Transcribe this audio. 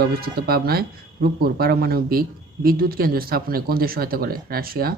অবস্থিত পাবনায় রূপপুর পারমাণবিক বিদ্যুৎ কেন্দ্র স্থাপনে কোন দেশ সহায়তা করে? রাশিয়া।